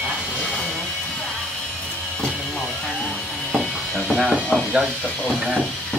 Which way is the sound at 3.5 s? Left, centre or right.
Centre.